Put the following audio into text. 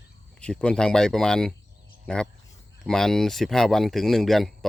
ฉีดพ่นทางใบประมาณ นะครับ ประมาณ 15 วันถึง 1 เดือนต่อ